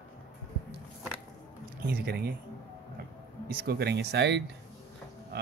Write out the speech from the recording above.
इसे करेंगे, इसको करेंगे साइड।